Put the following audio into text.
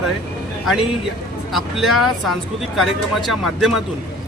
आहे आणि आपल्या सांस्कृतिक कार्यक्रमाच्या माध्यमातून.